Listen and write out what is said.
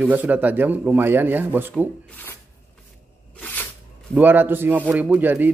Juga sudah tajam, lumayan ya bosku. 250.000 jadi